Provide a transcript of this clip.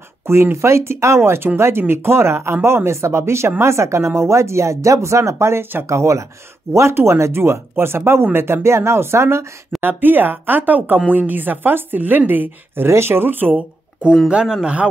Kuinvite hawa wachungaji mikora ambao wamesababisha masaka na mauaji ya ajabu sana pale Shakahola. Watu wanajua kwa sababu umetembea nao sana, na pia hata ukamuingiza First Lady Rachel Ruto kuungana na hawa.